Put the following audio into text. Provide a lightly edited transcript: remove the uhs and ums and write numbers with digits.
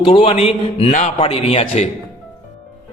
તોડવાની ના પાડી રહ્યા છે.